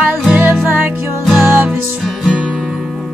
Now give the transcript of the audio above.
I live like your love is true.